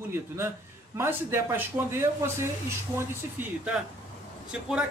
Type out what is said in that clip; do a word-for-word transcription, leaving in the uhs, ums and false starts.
Bonito, né? Mas se der para esconder, você esconde esse fio, tá? Se por